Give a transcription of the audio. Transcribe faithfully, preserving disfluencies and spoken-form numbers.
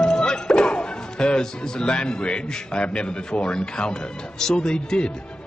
Hers is a language I have never before encountered. So they did.